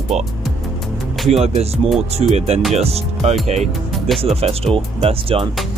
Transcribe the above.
But I feel like there's more to it than just, okay, this is a festival, that's done.